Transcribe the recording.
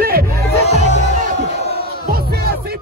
Cê tá enganado? Você é sem